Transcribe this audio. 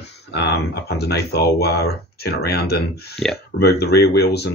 Up underneath, I'll turn it around and remove the rear wheels.